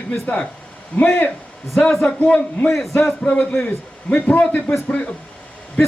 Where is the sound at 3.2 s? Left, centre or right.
Left.